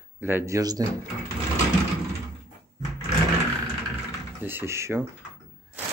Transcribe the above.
Для одежды. Здесь еще.